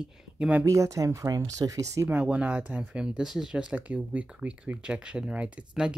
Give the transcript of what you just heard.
In my bigger time frame, so if you see my 1 hour time frame, this is just like a weak rejection, right? It's not.